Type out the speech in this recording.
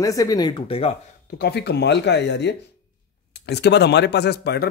से भी नहीं टूटेगा। तो काफ़ी कमाल का है यार ये। इसके बाद हमारे पास है स्पाइडर।